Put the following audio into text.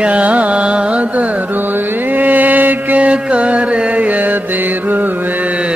ಯಾದರೂ ಏಕೆ ಕರೆಯದಿರುವೆ?